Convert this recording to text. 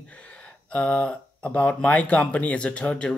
About my company as a third.